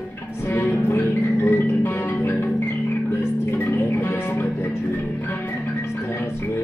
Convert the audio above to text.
Sleep, wake, hope, and wonder, they still never slept their dream. Stars.